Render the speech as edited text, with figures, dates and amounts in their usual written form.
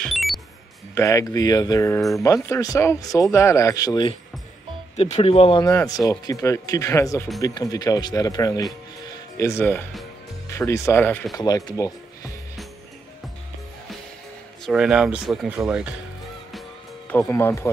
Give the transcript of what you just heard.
Bag the other month or so. Sold that actually. Did pretty well on that. So keep your eyes out for Big Comfy Couch. That apparently is a pretty sought after collectible. So right now I'm just looking for like Pokemon plush.